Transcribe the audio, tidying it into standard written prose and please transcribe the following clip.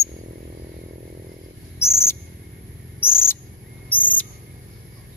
(no speech)